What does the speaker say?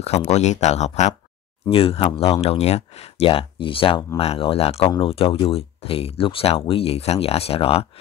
Không có giấy tờ hợp pháp như Hồng Loan đâu nhé. Và vì sao mà gọi là con nuôi cho vui thì lúc sau quý vị khán giả sẽ rõ.